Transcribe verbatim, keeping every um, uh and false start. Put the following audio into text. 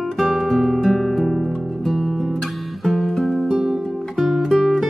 (no speech)